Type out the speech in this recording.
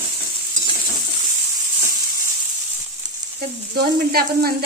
तर 2 मिनिटं आपण मंद